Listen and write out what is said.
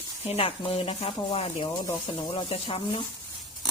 ให้หนักมือนะคะ เพราะว่าเดี๋ยวดอกสโหนเราจะช้ำเนาะ